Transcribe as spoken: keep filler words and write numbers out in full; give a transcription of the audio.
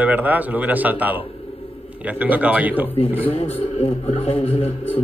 De verdad, se lo hubiera saltado. Y haciendo caballito.